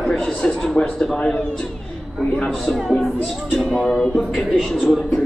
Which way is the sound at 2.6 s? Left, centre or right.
Centre.